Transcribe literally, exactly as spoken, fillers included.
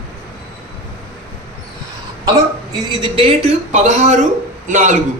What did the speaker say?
అమ్మ, ఇది ఇది డేట్ పదహారు నాలుగు.